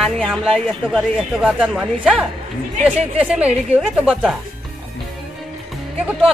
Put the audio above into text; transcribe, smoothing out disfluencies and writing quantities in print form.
अनि हामीलाई यस्तो गरे यस्तो गर्छन् भनिछ, त्यसैमा हिँडेको हो क्या त्यो बच्चा। के को।